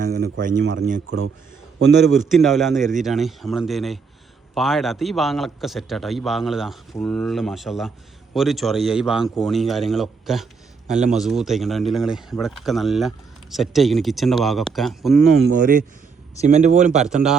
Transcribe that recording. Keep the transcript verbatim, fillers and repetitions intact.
അങ്ങനെ കുഴഞ്ഞ് മറിഞ്ഞ് നിൽക്കണോ, ഒന്നൊരു വൃത്തി ഉണ്ടാവില്ല എന്ന് കരുതിയിട്ടാണ് നമ്മളെന്ത് ചെയ്യണേ, പായിടാത്ത. ഈ ഭാഗങ്ങളൊക്കെ സെറ്റാട്ടോ. ഈ ഭാഗങ്ങൾ ഇതാ ഫുള്ള് മാഷല്ല ഒരു ചൊറിയ. ഈ ഭാഗം കോണി കാര്യങ്ങളൊക്കെ നല്ല മസബൂത്തായിക്കണ്ട. കണ്ടില്ല നിങ്ങൾ? ഇവിടെയൊക്കെ നല്ല സെറ്റ് ആയിക്കണം. കിച്ചണിന്റെ ഭാഗമൊക്കെ ഒന്നും ഒരു സിമെൻറ്റ് പോലും പരത്തണ്ട.